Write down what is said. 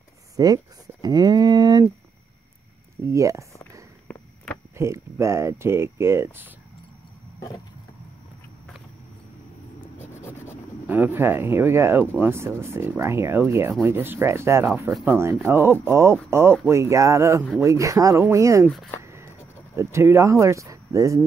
6, and yes. Pick bad tickets. Okay, here we go. Oh, let's see right here. Oh, yeah, we just scratched that off for fun. Oh, we gotta win. The $2. This